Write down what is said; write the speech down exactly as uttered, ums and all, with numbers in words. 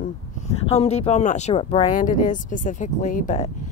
Home Depot. I'm not sure what brand it is specifically, but